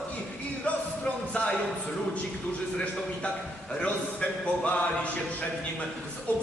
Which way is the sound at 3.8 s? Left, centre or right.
Left.